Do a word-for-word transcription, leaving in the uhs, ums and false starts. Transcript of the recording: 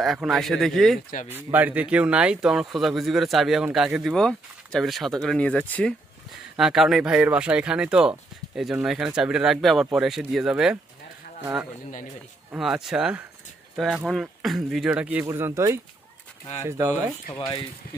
এখন এসে দেখি বাড়িতে কেউ নাই, তো আমরা খোঁজাখুঁজি করে চাবি এখন কাকে দিব, চাবিটা সাথে করে নিয়ে যাচ্ছি, কারণ এই ভাইয়ের বাসা এখানে, তো এই জন্য এখানে চাবিটা রাখবে, আবার পরে এসে দিয়ে যাবে। আচ্ছা, তো এখন ভিডিওটা কি এই পর্যন্তই শেষ দেওয়া যায়? সবাই।